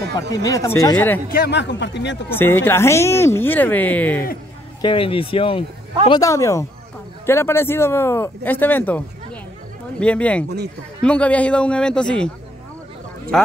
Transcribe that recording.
Compartir, mira esta muchacha. Sí, mire. ¿Qué más compartimiento? Sí, claro. ¡Ay, mire, ve! Qué bendición. ¿Cómo estamos, viejo? ¿Qué le ha parecido este evento? Bien, bonito. Bien, bien. Bonito. ¿Nunca habías ido a un evento así?